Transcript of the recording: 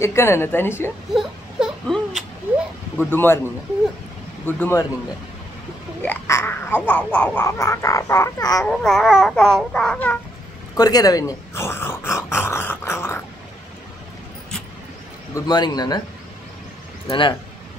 ఎక్కడ నాన్న Tanishq? Good morning, good morning. కొరికే రవీణ్య. Good morning నాన్న. నాన్న.